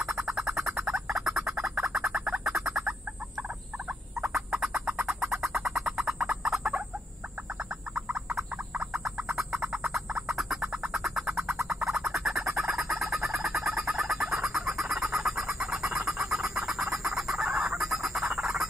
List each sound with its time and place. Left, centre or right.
0.0 s a sound: centre
4.2 s turkey: centre
5.0 s a sound: centre
5.9 s fowl: centre
7.9 s frog: centre
10.9 s a sound: centre
11.7 s music: centre
12.5 s fowl: centre
12.9 s bird: centre
15.6 s fowl: centre